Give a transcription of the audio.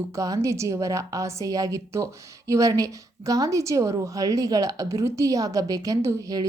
ಗಾಂಧೀಜಿಯವರ ಆಸೆಯಾಗಿತ್ತು. ವಿವರಣೆ: ಗಾಂಧೀಜಿಯವರು ಹಳ್ಳಿಗಳ ಅಭಿವೃದ್ಧಿಯಾಗಬೇಕೆಂದು ಹೇಳಿ.